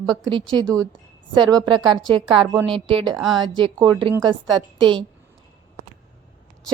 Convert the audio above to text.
बकरीचे दूध, सर्व प्रकारचे कार्बोनेटेड जे कोल्ड्रिंक असतात ते.